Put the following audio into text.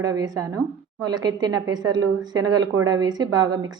వేసాను. మొలకెత్తిన పెసర్లు, శనగలు కూడా వేసి బాగా మిక్స్.